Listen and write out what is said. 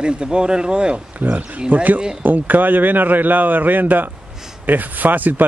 Pariente pobre el rodeo. Claro. Porque un caballo bien arreglado de rienda es fácil para